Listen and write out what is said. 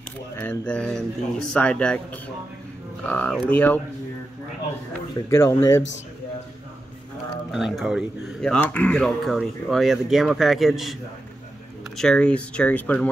And then the side deck, Leo, for good old Nibs. And then Cody. Yep, good old Cody. Oh yeah, the Gamma package. Cherries put in work.